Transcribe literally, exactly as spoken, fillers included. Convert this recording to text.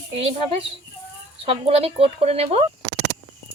এইভাবে সবগুলো আমি কোট করে নেব।